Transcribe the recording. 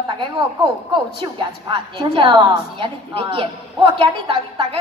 大家阁有手举一拍，真的哦，是按呢伫咧演。我惊你大家。